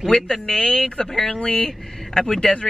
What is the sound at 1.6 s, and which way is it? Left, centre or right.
Speech, centre.